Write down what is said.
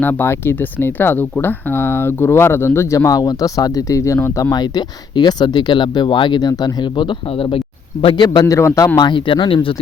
ಬಾಕಿ ಇದೆ ಸ್ನೇಹಿತರೆ. ಅದು ಕೂಡ ಗುರುವಾರದಂದು ಜಮಾ ಆಗುವಂಥ ಸಾಧ್ಯತೆ ಇದೆ ಅನ್ನುವಂಥ ಮಾಹಿತಿ ಈಗ ಸದ್ಯಕ್ಕೆ ಲಭ್ಯವಾಗಿದೆ ಅಂತ ಹೇಳ್ಬೋದು. ಅದರ ಬಗ್ಗೆ ಬಂದಿರುವಂಥ ಮಾಹಿತಿಯನ್ನು ನಿಮ್ಮ ಜೊತೆ.